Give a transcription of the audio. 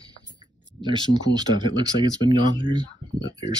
There's some cool stuff. It looks like it's been gone through, but there's